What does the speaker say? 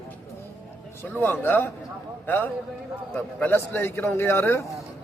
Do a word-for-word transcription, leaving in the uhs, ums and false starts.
சொல்லுவாங்க. பேலஸ்ல இருக்கிறவங்க யாரு?